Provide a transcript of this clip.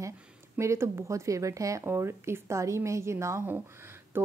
मेरे तो बहुत फेवरेट हैं और इफ्तारी में ये ना हो तो।